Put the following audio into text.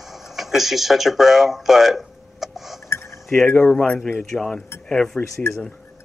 Because he's such a bro, but... Diego reminds me of John every season.